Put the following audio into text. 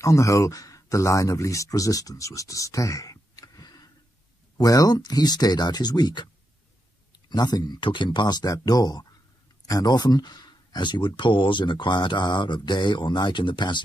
On the whole, the line of least resistance was to stay. Well, he stayed out his week. Nothing took him past that door, and often, as he would pause in a quiet hour of day or night in the passage,